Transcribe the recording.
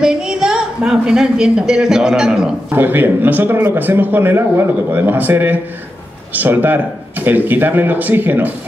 Venido, vamos, que no entiendo. No, no, no, no. Pues bien, nosotros lo que hacemos con el agua, lo que podemos hacer es soltar, quitarle el oxígeno.